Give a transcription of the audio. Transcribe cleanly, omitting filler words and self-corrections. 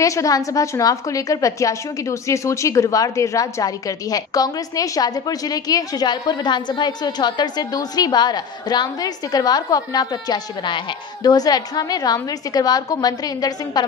प्रदेश विधानसभा चुनाव को लेकर प्रत्याशियों की दूसरी सूची गुरुवार देर रात जारी कर दी है। कांग्रेस ने शाजापुर जिले के शुजालपुर विधानसभा 174 से दूसरी बार रामवीर सिकरवार को अपना प्रत्याशी बनाया है। 2018 में रामवीर सिकरवार को मंत्री इंदर सिंह।